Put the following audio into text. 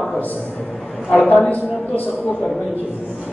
कर सकते हैं। 48 मिनट तो सबको करना ही चाहिए।